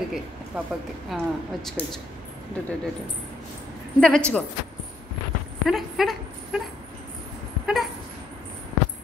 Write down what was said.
இருக்கு பாப்பாக்கு. ஆ, வச்சுக்கோ வச்சுக்கோ. இந்த வச்சுக்கோ. அட அட அட அட.